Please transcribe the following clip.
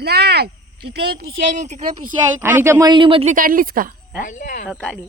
नाही, तिथे एक पिशी आहे आणि तिकडे पिशी आहे. आणि त्या मळणीमधली काढलीच का? हा? हो, काढली.